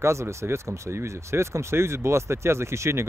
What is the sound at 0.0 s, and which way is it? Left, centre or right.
Speech, right.